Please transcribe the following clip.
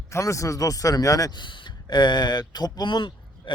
Tanırsınız dostlarım. Yani toplumun